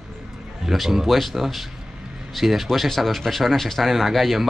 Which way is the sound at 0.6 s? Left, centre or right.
Centre.